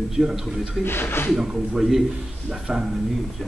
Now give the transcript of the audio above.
Peinture anthropométrique. Donc on voyait la femme nue qui